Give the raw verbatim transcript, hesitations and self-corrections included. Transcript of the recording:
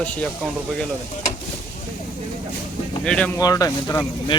एक्कावन्न रुपये गेलो. मीडियम क्वालिटी आहे मित्रांनो.